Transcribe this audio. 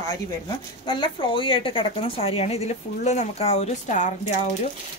സാരി വരുന്നത് നല്ല ഫ്ലോയി ആയിട്ട് കിടക്കുന്ന സാരിയാണ്. ഇതിൽ ഫുള്ള് നമുക്ക് ആ ഒരു സ്റ്റാറിന്റെ ആ ഒരു